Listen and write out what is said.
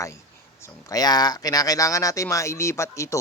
So, kaya kinakailangan natin mailipat ito.